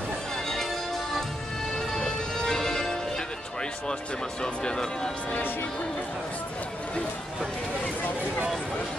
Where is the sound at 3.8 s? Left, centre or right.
Left.